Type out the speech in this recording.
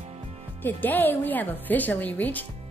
Today we have officially reached